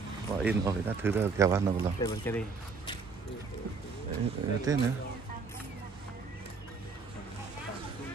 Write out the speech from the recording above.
Wa in o na thu da kya ba no lo. Te ban ke. Te ne.